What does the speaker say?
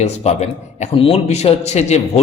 পাবেন। এখন মূল বিষয় হচ্ছে যে।